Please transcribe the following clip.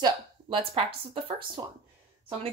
So let's practice with the first one. So I'm going to